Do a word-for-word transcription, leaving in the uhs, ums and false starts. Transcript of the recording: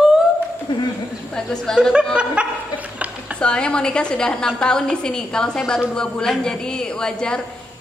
Bagus banget, Mon. Soalnya Monica sudah enam tahun di sini. Kalau saya baru dua bulan, jadi wajar.